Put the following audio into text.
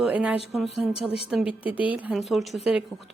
Enerji konusu hani çalıştım bitti değil. Hani soru çözerek okudum.